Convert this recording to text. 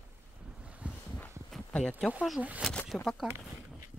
А я от тебя ухожу. Все, пока.